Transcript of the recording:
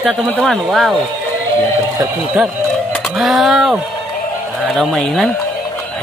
Kita teman-teman, wow, dia terputar-putar. Wow, ada mainan.